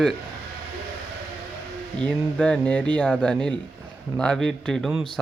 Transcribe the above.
இந்த நெறியதனில் நவிற்றிடும்.